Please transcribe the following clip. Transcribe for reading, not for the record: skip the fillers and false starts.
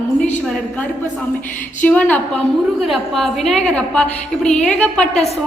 முனீஸ்வரர், கருப்பசாமி, சிவன் அப்பா, முருகர் அப்பா, விநாயகர் அப்பா, இப்படி ஏகப்பட்ட.